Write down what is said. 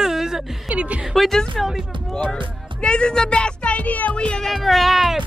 We just filled even more. Water. This is the best idea we have ever had.